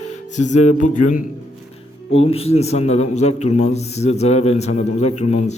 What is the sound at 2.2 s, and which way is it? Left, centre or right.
A man's voice, left.